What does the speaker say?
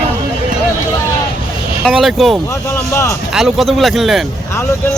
আসসালামু আলাইকুম। আলু কতগুলা কিনলেন? আলু।